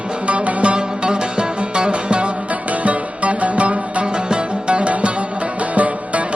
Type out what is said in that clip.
(no speech)